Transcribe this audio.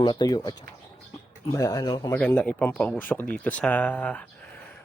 Matuyo at saka magandang ipampausok dito sa.